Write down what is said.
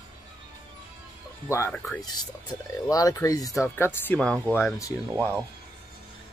A lot of crazy stuff today. A lot of crazy stuff. Got to see my uncle I haven't seen in a while.